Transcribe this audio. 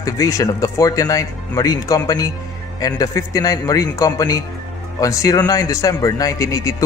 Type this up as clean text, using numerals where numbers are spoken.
Activation of the 49th Marine Company and the 59th Marine Company on 09 December 1982.